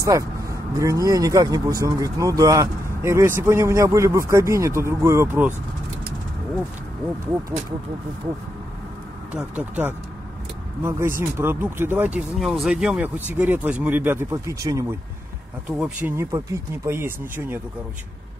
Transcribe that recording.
Ставь. Говорю, не, никак не пусть. Он говорит, ну да. Я говорю, если бы они у меня были бы в кабине, то другой вопрос. Оп, оп, оп, оп, оп, оп, оп, оп. Так, так, так. Магазин продукты. Давайте в него зайдем, я хоть сигарет возьму, ребят, и попить что-нибудь. А то вообще не попить, не поесть, ничего нету, короче.